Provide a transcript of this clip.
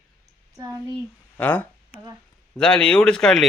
चाली. हा. बघा. झाली, एवढीच काढली.